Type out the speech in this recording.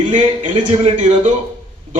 ಇಲ್ಲಿ ಎಲಿಜಿಬಿಲಿಟಿ ಇರೋದು.